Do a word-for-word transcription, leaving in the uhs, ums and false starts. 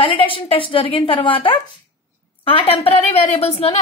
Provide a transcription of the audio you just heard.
Validation test జరిగిన తర్వాత ఆ టెంపరరీ వేరియబుల్స్ లోనే.